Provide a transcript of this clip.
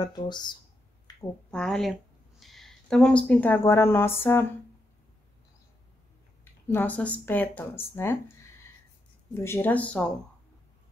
Doce ou palha. Então, vamos pintar agora nossas pétalas, né? Do girassol.